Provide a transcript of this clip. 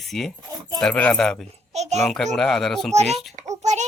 মিশিয়ে তারপরে রাঁধা হবে। লঙ্কা গুঁড়া, আদা রসুন পেস্ট। উপরে।